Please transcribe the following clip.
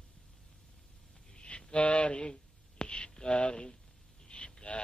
Ishkari, Ishkari, Ishkari.